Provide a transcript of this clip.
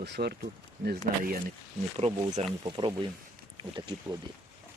Сорту. Не знаю, я не пробував, зараз ми попробуємо отакі плоди.